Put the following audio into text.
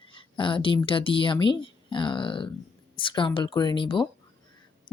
ডিমটা দিয়ে আমি স্ক্রাম্বল করে নিব।